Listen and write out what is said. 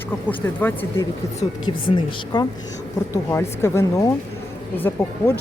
Коштує 29% знижка. Португальське вино за походженням.